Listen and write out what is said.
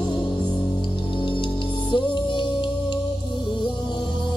Sob o luar.